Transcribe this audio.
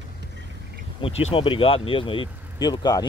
Muitíssimo obrigado mesmo aí pelo carinho.